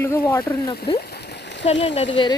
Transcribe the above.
Water ఉన్నప్పుడు. సర్లేండి, అది వేరే.